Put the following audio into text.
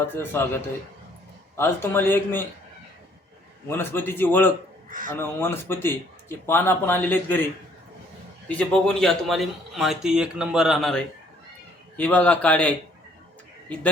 स्वागत आहे. आज तुम्हाला एक मी वनस्पतीची ओळख आणि वनस्पतीचे पान आपण आणलेले आहेत घरी, तिचे बघून घ्या, तुम्हाला माहिती एक नंबर राहणार आहे. ही बघा काड्या आहेत ही.